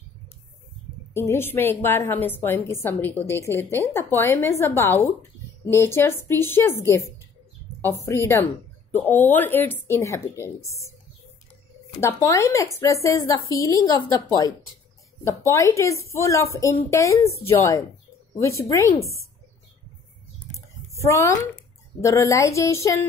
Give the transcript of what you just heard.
English में एक बार हम इस poem की summary को देख लेते हैं। The poem is about nature's precious gift of freedom to all its inhabitants. The poem expresses the feeling of the poet. The poet is full of intense joy, which brings from the realization.